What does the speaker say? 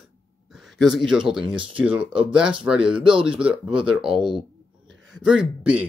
Because Ichiro's whole thing, she has a vast variety of abilities, but they're all very big.